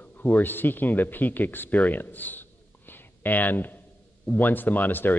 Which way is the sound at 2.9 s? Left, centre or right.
Left.